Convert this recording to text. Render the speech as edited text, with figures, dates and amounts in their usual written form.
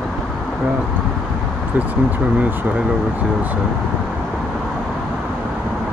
About 15-20 minutes we'll head over to the other side.